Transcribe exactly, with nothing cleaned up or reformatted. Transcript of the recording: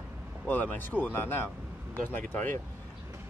Well, at my school, not now. There's my guitar here.